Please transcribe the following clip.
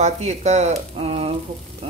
പാത്തിയൊക്കെ.